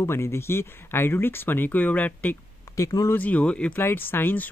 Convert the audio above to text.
भनेदेखि हाइड्रोलिक्स भनेको एउटा टेक्नोलोजी हो, एप्लाइड साइन्स।